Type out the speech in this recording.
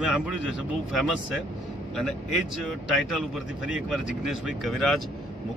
સાંભળ્યું જ હશે, બહુ ફેમસ છે. અને એ જ ટાઇટલ ઉપરથી ફરી એકવાર જિજ્ઞેશભાઈ કવિરાજ.